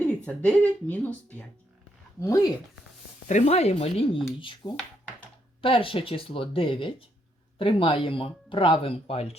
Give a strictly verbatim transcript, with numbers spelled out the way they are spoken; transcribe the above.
Дивіться, дев'ять мінус п'ять. Ми тримаємо лінійку. Перше число дев'ять тримаємо правим пальчиком.